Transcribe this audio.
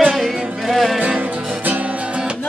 Baby.